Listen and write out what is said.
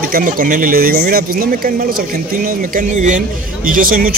Platicando con él y le digo, mira, pues no me caen mal los argentinos, me caen muy bien y yo soy mucho.